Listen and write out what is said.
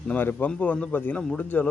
இந்த மாதிரி பம்பு வந்து பார்த்திங்கன்னா முடிஞ்ச அளவு.